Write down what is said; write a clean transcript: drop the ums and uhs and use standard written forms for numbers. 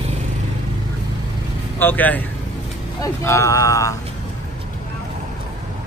Ok. Ok. À.